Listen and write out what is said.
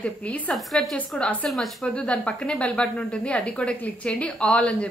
అయితే please subscribe చేసుకోవడం అస్సలు మర్చిపోద్దు. దాని పక్కనే బెల్ బటన్ ఉంటుంది, అది కూడా క్లిక్ చేయండి, ఆల్ అని చెప్పి.